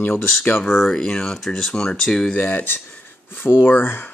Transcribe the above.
You'll discover, you know, after just one or two that 4,